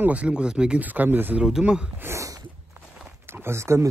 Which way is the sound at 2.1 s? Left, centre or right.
Right.